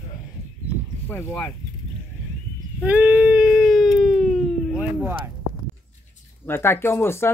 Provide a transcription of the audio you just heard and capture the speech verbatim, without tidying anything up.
Foi embora. Foi embora. Nós tá aqui almoçando.